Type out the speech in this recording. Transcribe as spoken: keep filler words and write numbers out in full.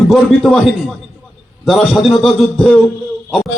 গর্বিত বাহিনী, যারা স্বাধীনতা যুদ্ধেও।